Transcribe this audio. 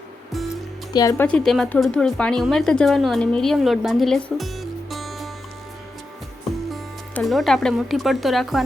ત્યાર પછી તેમાં થોડું થોડું પાણી ઉમેરતા જવાનું અને મીડિયમ લોટ બાંધી લેશું. તો લોટ આપણે મુઠ્ઠી પડતો રાખવાનો.